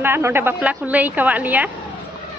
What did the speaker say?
ᱱᱚᱰᱮ ᱵᱟᱯᱞᱟ ᱠᱚ ᱞᱟᱹᱭ ᱠᱟᱣᱟᱫ ᱞᱮᱭᱟ᱾